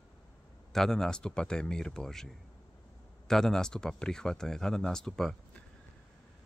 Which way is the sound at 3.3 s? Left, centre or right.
Centre.